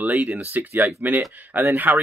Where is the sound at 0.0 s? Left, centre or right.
Right.